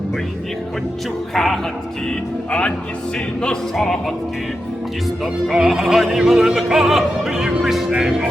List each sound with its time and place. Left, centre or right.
1.3 s speech: centre
2.5 s speech: centre
5.2 s speech: centre